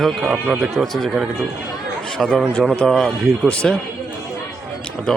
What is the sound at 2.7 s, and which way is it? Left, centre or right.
Speech, centre.